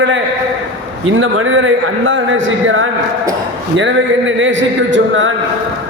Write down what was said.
இந்த மனிதனை அல்லாஹ் நேசிக்கிறான், எனவே என்னை நேசிக்க சொன்னான்.